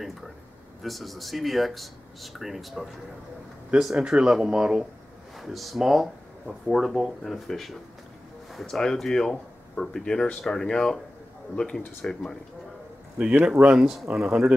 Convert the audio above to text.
Screen printing. This is the CVX screen exposure unit. This entry-level model is small, affordable, and efficient. It's ideal for beginners starting out, looking to save money. The unit runs on